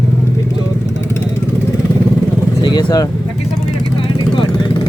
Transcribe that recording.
Sige, sir. Nakita mo ginakita ni.